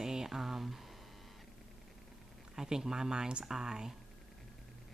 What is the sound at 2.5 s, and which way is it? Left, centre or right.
Speech, centre.